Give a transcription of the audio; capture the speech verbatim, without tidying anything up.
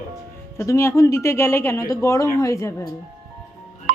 তা তুমি এখন দিতে গেলে কেন? তো গরম হয়ে যাবে আরো।